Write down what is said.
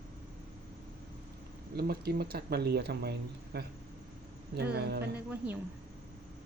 แล้วเมื่อกี้มากัดมาเลียทำไมฮะ ยังไง เออก็นึกว่าหิว